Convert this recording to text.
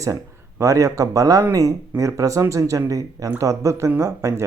వారి యొక్క బలాల్ని మీరు ప్రశంసించండి, ఎంతో అద్భుతంగా పనిచేస్తారు.